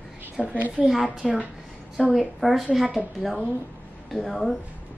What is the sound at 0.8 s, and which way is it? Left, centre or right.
Speech, centre.